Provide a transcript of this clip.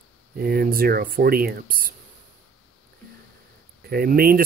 And 0, 40 amps. Okay, main to